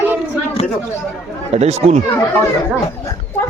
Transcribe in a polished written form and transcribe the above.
এটা স্কুল।